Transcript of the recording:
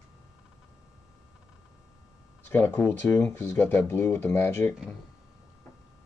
It's kind of cool too, because it's got that blue with the magic.